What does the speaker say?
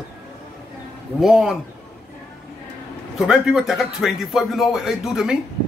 One. So when people take a 25, you know what they do to me?